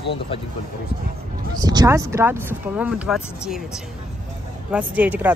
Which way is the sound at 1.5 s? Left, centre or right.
Centre.